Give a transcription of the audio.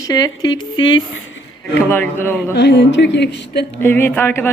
Tipsiz. Ne kadar güzel oldu. Aynen, çok yakıştı. Evet arkadaşlar.